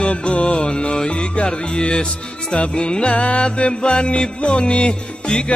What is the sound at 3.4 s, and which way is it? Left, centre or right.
Music, left.